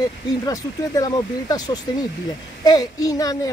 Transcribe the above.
Infrastrutture della mobilità sostenibile è